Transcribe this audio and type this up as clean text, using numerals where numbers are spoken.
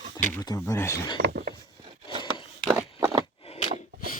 Треба бути обережним.